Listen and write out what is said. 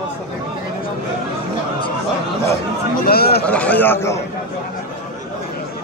أنا حياك الله.